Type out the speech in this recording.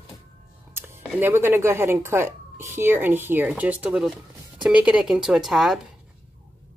And then we're going to go ahead and cut here and here, just a little, to make it like into a tab.